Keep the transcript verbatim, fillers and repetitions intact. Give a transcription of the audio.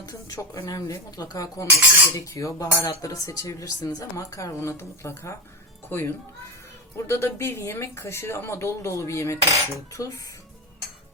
Çok önemli. Mutlaka konması gerekiyor. Baharatları seçebilirsiniz ama karbonatı mutlaka koyun. Burada da bir yemek kaşığı ama dolu dolu bir yemek kaşığı tuz.